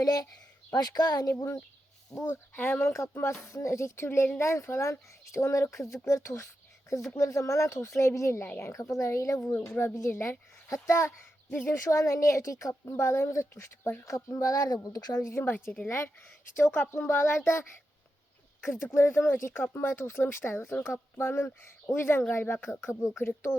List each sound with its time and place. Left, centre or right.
0.0 s speech: left
2.1 s speech: left
15.3 s speech: left
18.6 s speech: left